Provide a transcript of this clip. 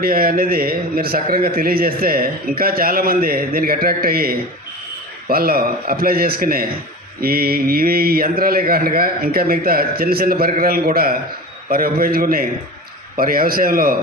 అనేది మీరు సక్రమంగా తెలియజేస్తే ఇంకా చాలామంది దీనికి అట్రాక్ట్ అయ్యి వాళ్ళు అప్లై చేసుకుని ఈ యంత్రాలే కాకుండా ఇంకా మిగతా చిన్న చిన్న పరికరాలను కూడా వారు ఉపయోగించుకుని వారి వ్యవసాయంలో.